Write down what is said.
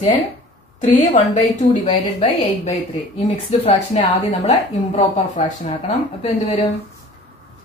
3 1/2 divided by 8/3. ഈ mixed ഫ്രാക്ഷനെ ആദ്യം നമ്മൾ ഇംപ്രോപ്പർ ഫ്രാക്ഷൻ ആക്കണം. അപ്പൊ എന്ത് വരും?